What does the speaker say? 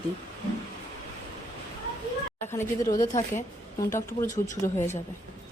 দিই। এখানে যদি রোদে থাকে মনটা একটু পুরো ঝুরঝুরে হয়ে যাবে।